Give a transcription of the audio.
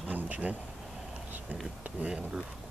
MG. So you get to the under.